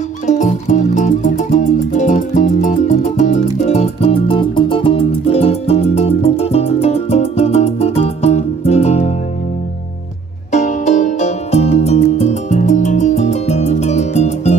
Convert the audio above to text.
(no speech)